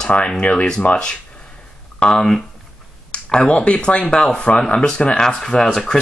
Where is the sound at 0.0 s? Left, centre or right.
Left.